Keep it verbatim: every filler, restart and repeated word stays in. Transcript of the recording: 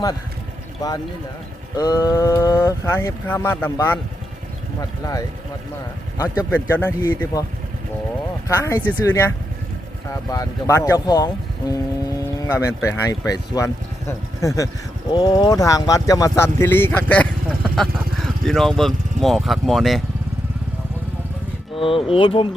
มัดบ้านนี่นะ เออค่าเฮ็บค่ามัดนำบ้าน มัดไล่มัดมา เอาจะเป็นเจ้าหน้าที่ติพอ บ่ ค่าให้ซื่อๆเนี่ย ค่าบ้านเจ้า บ้านเจ้าของอืมว่าแม่นไปให้ไปสวน โอ้ทางวัดจะมาสั่นที่ลีคักแท้ พี่น้องเบิ่งหมอคักหมอแน่เออโอ้ยผม